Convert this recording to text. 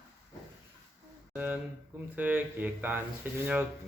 저는 꿈틀 기획단 최준혁.